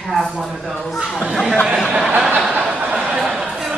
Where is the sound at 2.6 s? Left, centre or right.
Right.